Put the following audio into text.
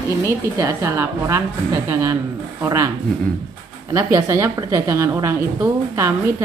Ini tidak ada laporan perdagangan orang. Karena biasanya perdagangan orang itu kami.